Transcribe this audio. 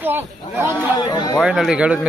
Finally ખેડૂત.